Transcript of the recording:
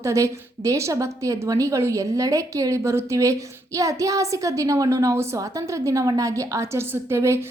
ದೇಶಭಕ್ತಿಯ ಧ್ವನಿಗಳು ಎಲ್ಲೆಡೆ ಕೇಳಿ ಬರುತ್ತಿವೆ. ಈ ಐತಿಹಾಸಿಕ ದಿನವನ್ನು ನಾವು ಸ್ವಾತಂತ್ರ್ಯ ದಿನವನ್ನಾಗಿ ಆಚರಿಸುತ್ತೇವೆ.